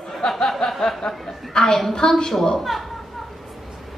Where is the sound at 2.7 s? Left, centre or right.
Centre.